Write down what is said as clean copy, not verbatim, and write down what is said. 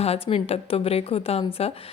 10च मिनटात तो ब्रेक होता आमचा.